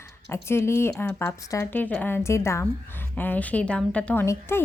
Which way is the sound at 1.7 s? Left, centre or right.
Left.